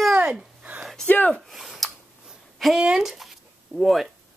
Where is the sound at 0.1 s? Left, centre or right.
Right.